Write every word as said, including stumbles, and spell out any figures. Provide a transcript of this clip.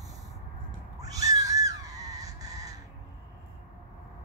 (no speech)